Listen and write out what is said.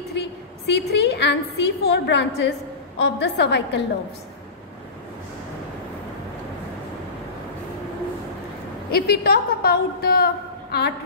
C3 and C4 branches of the cervical nerves. If we talk about the artery